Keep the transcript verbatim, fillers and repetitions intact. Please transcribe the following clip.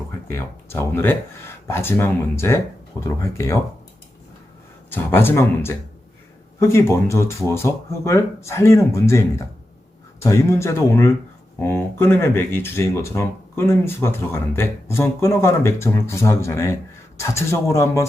할게요. 자, 오늘의 마지막 문제 보도록 할게요. 자, 마지막 문제. 흑이 먼저 두어서 흑을 살리는 문제입니다. 자, 이 문제도 오늘 어, 끊음의 맥이 주제인 것처럼 끊음수가 들어가는데 우선 끊어가는 맥점을 구사하기 전에 자체적으로 한번.